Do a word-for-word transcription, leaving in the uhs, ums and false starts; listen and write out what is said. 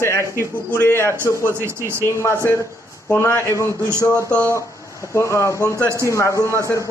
একটি পুকুরে একশো পঁচিশটি শিং মাছের পোনা এবং দুইশত পঞ্চাশটি মাগুর মাছের।